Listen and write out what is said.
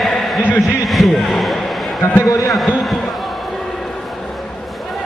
De Jiu-Jitsu, categoria adulto.